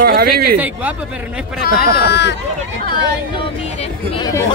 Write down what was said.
Yo sé que soy guapo, pero no es para tanto. Ay, no, mire, mire.